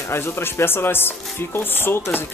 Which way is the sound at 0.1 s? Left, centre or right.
Left.